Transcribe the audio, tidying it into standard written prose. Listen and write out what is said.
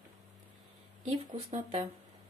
И вкуснота.